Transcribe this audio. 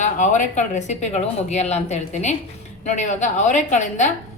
ಅವರೆಕಾಳು ರೆಸಿಪಿಗಳು ಮುಗಿಯಲ್ಲ ಅಂತ ಹೇಳ್ತೀನಿ. ನೋಡಿ, ಇವಾಗ ಅವರೆಕಾಳಿಂದ.